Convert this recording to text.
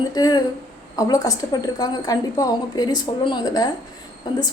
வந்துட்டு அவ்வளோ கஷ்டப்பட்டுருக்காங்க. கண்டிப்பாக அவங்க பேரையும் சொல்லணும். இதில் வந்து.